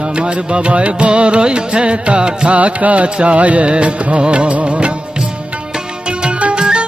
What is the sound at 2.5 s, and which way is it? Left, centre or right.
Music, right.